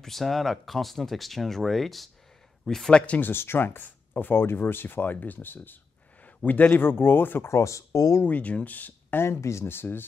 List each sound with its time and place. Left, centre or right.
0.0 s speech: centre
2.9 s speech: centre
3.2 s speech: left
7.5 s speech: left
8.2 s speech: left
9.2 s speech: left